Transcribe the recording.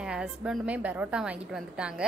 என் ஹஸ்பண்டுமே பரோட்டா வாங்கிட்டு வந்துட்டாங்க.